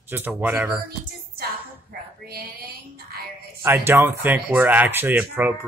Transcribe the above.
Just a whatever. People need to stop appropriating Irish. I don't think we're actually